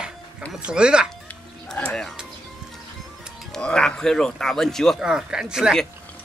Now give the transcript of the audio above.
咱们做一个。哎呀，大块肉，大碗酒啊，赶起来。